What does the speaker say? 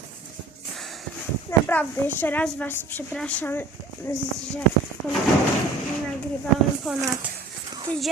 Naprawdę, jeszcze raz Was przepraszam, że nie nagrywałem ponad tydzień.